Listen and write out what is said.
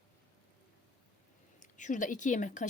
Şurada 2 yemek kaşığı.